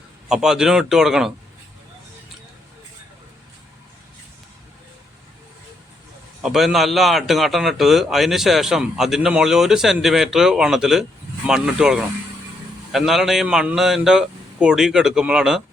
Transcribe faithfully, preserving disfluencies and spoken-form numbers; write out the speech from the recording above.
അപ്പോൾ അതിനും ഇട്ട് കൊടുക്കണം. അപ്പോൾ നല്ല ആട്ടുംകാട്ടാണ് ഇട്ടത്. അതിന് ശേഷം അതിന്റെ മുകളിൽ ഒരു സെൻറ്റിമീറ്റർ വണ്ണത്തിൽ മണ്ണിട്ട് കൊടുക്കണം. എന്നാലാണ് ഈ മണ്ണിന്റെ കൊടി കെടുക്കുമ്പോഴാണ്.